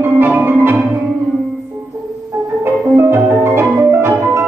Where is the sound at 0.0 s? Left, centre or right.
Right.